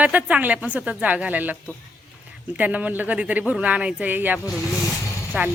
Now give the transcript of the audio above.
कळतात चांगल्या, पण सतत जाळ घालायला लागतो. त्यांना म्हणलं कधीतरी भरून आणायचं आहे, या भरून घेऊन. चालेल.